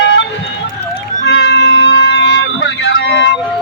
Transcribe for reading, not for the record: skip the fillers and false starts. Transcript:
গোল হয়ে গেল।